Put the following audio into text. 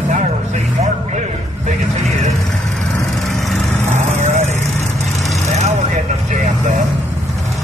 Now we're seeing Mark Moon, big as he is. Alrighty. Now we're getting them jammed up.